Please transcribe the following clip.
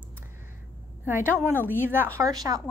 And I don't want to leave that harsh outline.